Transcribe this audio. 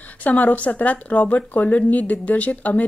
समारोप सत्रात रॉबर्ट कोलोडनी दिग्दर्शित.